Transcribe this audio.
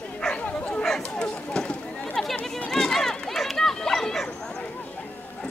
Viens, viens, viens, là, là, là, viens.